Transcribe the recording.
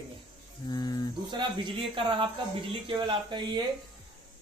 दूसरा बिजली का रहा आपका, बिजली केवल आपका ये।